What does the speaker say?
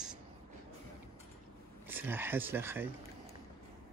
ساحة الخيل.